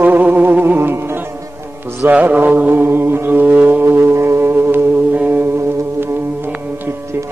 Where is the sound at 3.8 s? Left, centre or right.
Right.